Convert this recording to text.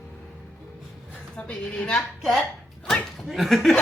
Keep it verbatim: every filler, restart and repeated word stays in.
สติดีๆนะ เคส